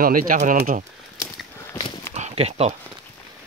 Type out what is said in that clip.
Nó đây chắc nó rồi. Ok, to.